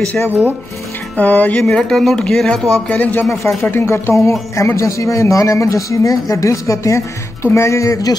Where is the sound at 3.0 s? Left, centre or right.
Left.